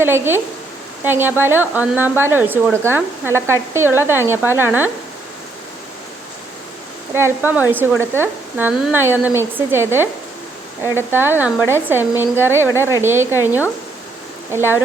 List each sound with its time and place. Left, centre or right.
0.0 s a woman's voice: centre
7.1 s a woman's voice: centre
11.1 s a woman's voice: centre